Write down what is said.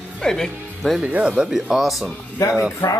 Maybe. Maybe, yeah, that'd be awesome. That'd be